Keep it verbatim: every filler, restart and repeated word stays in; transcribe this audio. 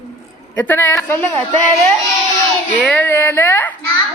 எத்தனை ஏழு சொல்லுங்க? எத்தனை ஏழு? ஏழு ஏழு.